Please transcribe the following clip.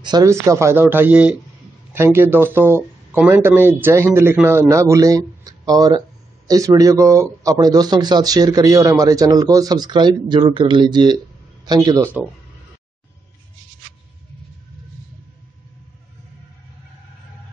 Service का फ़ायदा उठाइए। Thank you दोस्तों। कमेंट में जय हिंद लिखना ना भूलें और इस वीडियो को अपने दोस्तों के साथ शेयर करिए और हमारे चैनल को सब्सक्राइब जरूर कर लीजिए। Thank you दोस्तों।